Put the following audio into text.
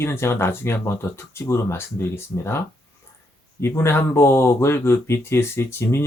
제가 나중에 한번 더 특집으로 말씀드리겠습니다. 이분의 한복을 그 BTS의 지민.